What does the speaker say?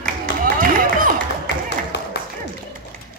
대박! Yeah, it's true.